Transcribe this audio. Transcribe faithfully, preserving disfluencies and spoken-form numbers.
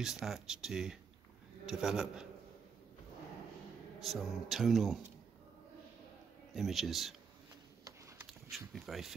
Use that to develop some tonal images, which would be very